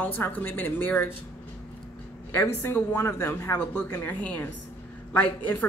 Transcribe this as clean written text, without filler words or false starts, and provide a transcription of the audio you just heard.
Long-term commitment and marriage. Every single one of them have a book in their hands. Like, and for